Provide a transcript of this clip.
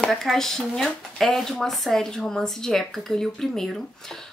Da caixinha é de uma série de romance de época que eu li o primeiro.